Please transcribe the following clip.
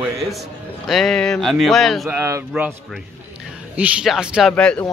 It is. And the other one's raspberry. You should have asked her about the one.